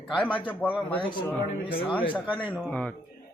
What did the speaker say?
काय मातशें बोला, म्हाका सांग शकना न्हू. हय.